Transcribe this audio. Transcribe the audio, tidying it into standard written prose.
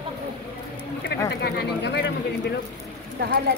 Kita katagaan aning gamay ra mo bilog. Kahala.